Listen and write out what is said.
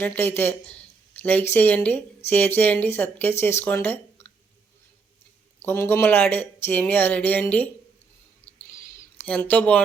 నచ్చినట్లయితే లైక్ చేయండి, షేర్ చేయండి, సబ్స్క్రైబ్ చేసుకోండి. గుమగుమలాడే సేమియా రెడీ అండి. ఎంతో బాగుంటుంది.